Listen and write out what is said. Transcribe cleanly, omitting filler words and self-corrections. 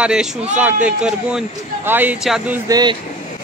Are și un sac de cărbuni aici adus de.